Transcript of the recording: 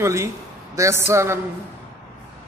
Ali dessa.